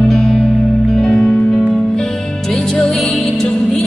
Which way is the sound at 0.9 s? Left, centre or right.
Centre.